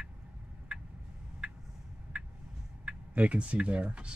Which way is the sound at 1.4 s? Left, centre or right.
Centre.